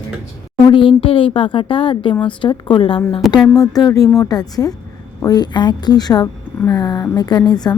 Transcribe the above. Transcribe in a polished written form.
ওরিয়েন্টের এই পাখাটা ডেমনস্ট্রেট করলাম না, এটার মধ্যেও রিমোট আছে, ওই একই সব মেকানিজম।